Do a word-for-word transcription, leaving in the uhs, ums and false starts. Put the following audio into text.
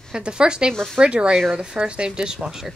The first name refrigerator or the first name dishwasher?